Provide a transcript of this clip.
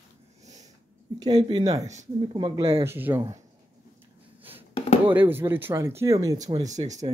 You can't be nice. Let me put my glasses on. Oh, they was really trying to kill me in 2016.